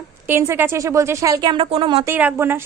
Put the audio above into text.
টেন্সের কাছে এসে বলছে শ্যালকে আমরা কোনো মতেই রাখবো না।